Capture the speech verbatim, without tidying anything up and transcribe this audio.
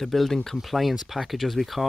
the building compliance package as we call.